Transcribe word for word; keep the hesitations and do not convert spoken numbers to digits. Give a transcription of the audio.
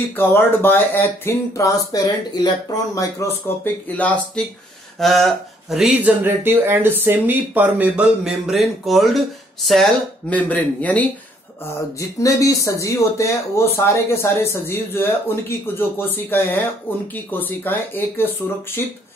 Covered by a thin transparent electron microscopic elastic regenerative and semi permeable membrane called cell membrane. यानी जितने भी सजीव होते हैं वो सारे के सारे सजीव जो है उनकी जो कोशिकाएं हैं उनकी कोशिकाएं एक सुरक्षित।